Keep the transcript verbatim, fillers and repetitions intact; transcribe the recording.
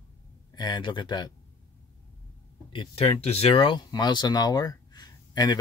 And look at that. It turned to zero miles an hour, and